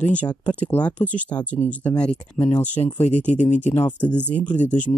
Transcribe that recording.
em jato particular pelos Estados Unidos da América. Manuel Chang foi detido em 29 de dezembro de